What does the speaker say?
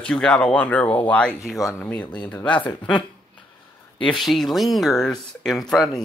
You gotta wonder, well, why is she going immediately into the bathroom? If she lingers in front of